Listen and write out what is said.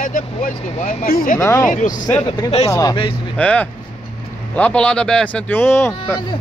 É depois que vai, mas 130. Não, 130 pra lá. É. Lá pro lado da BR-101.